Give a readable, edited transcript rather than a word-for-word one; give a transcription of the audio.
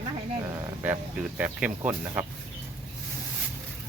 แบบจืดแบบเข้มข้นนะครับ